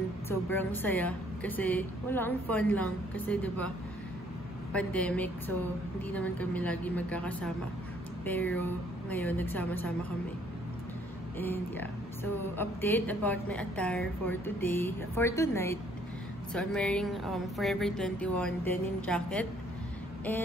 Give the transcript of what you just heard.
Sobrang saya kasi wala, ang fun lang kasi 'di ba pandemic, so hindi naman kami lagi magkakasama. Pero ngayon nagsama-sama kami. And yeah, so update about my attire for today, for tonight. So I'm wearing Forever 21 denim jacket.